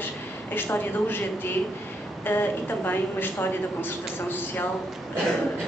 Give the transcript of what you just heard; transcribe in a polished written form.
A história da UGT e também uma história da concertação social.